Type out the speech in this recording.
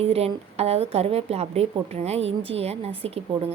இது அதாவது கருவேப்பிலை அப்படியே போட்டுருங்க. இஞ்சியை நசுக்கி போடுங்க.